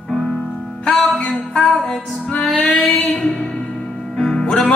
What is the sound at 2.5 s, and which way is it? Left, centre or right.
Female singing, left.